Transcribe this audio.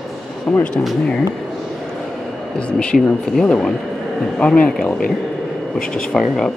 Somewhere down there is the machine room for the other one, the automatic elevator, which just fired up.